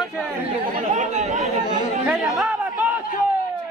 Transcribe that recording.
Se llamaba Tocho.